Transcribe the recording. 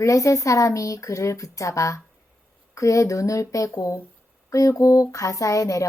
블레셋 사람이 그를 붙잡아 그의 눈을 빼고 끌고 가사에 내려.